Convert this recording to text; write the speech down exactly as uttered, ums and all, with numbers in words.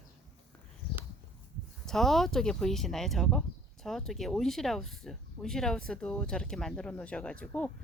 저쪽에 보이시나요? 저거? 저쪽에 온실하우스, 온실하우스도 저렇게 만들어 놓으셔가지고.